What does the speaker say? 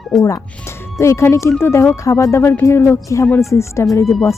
ওরা। তো এখানে কিন্তু দেখো খাবার দাবারগুলো কেমন সিস্টেমের, এই যে।